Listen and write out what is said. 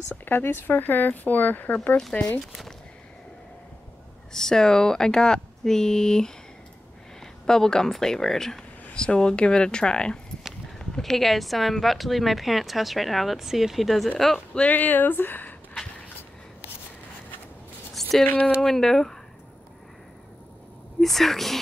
I got these for her for her birthday. So I got the bubblegum flavored. So we'll give it a try. Okay guys, so I'm about to leave my parents' house right now. Let's see if he does it. Oh, there he is. Standing in the window. He's so cute.